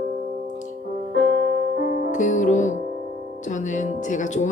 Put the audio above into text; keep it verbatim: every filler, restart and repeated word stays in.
그 후로 저는 제가 좋아.